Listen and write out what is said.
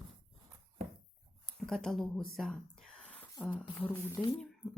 Каталогу за грудень.